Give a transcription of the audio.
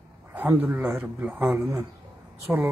Alxamdu lilaahi rabbi alcaalamiin.